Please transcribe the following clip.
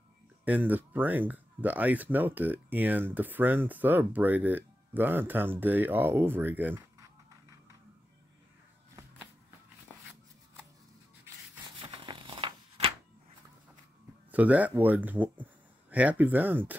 In the spring, the ice melted, and the friends celebrated Valentine's Day all over again. So that was Happy Valentine's.